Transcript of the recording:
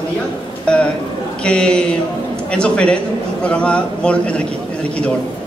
Dia, que ens oferen un programa molt enriquidor.